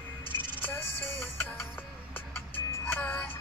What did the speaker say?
Close to your phone. Hi.